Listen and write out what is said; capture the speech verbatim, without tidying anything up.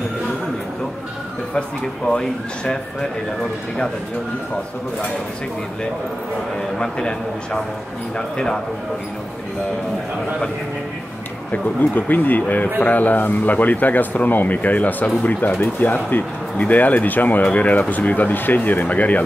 Del documento per far sì che poi gli chef e la loro brigata di ogni posto potranno seguirle eh, mantenendo, diciamo, inalterato un pochino il, la qualità. Ecco, dunque, quindi eh, fra la, la qualità gastronomica e la salubrità dei piatti, l'ideale, diciamo, è avere la possibilità di scegliere magari al